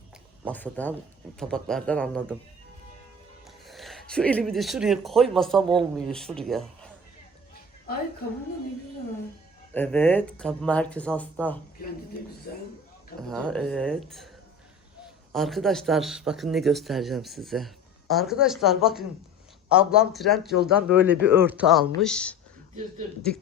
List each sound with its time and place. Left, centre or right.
0.4 s speech: centre
3.4 s speech: centre
9.7 s speech: centre
12.5 s speech: left
13.2 s speech: centre
15.3 s speech: centre
20.6 s speech: right
21.0 s speech: centre